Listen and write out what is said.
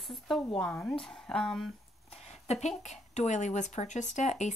This is the wand. The pink doily was purchased at